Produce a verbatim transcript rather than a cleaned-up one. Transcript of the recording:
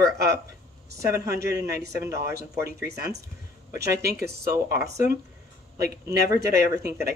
We're up seven hundred ninety-seven dollars and forty-three cents, which I think is so awesome. Like, never did I ever think that I